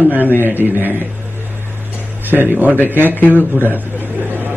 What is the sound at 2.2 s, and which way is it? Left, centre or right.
Speech, right.